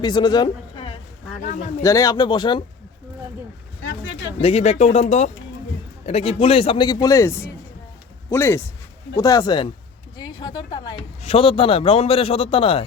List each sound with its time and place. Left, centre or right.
0.0 s speech: centre
4.4 s speech: left